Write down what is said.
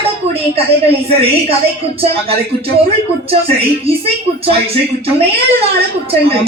கூடிய கதைகளில் சரி. கதை குற்றம், கதை குற்றம், பொருள் குற்றம், சரி. இசை குற்றம், இசை குற்றம், மேலுதான குற்றங்கள்.